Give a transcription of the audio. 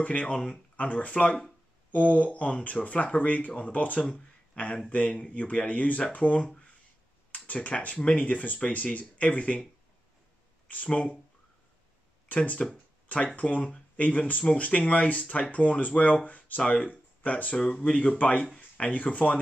Hooking it on under a float or onto a flapper rig on the bottom, and then you'll be able to use that prawn to catch many different species. Everything small tends to take prawn, even small stingrays take prawn as well. So that's a really good bait, and you can find